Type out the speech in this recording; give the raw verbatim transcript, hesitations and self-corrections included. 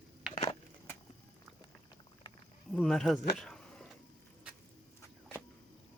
Bunlar hazır.